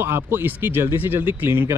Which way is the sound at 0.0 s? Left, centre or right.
Right.